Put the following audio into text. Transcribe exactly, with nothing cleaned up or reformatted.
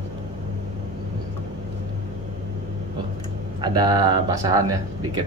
Oh, ada basahan ya sedikit.